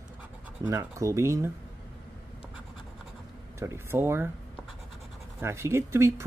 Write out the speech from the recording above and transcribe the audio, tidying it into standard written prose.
Not cool bean. 34. Now, if you get 3